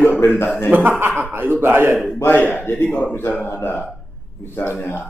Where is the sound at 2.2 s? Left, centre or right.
Left.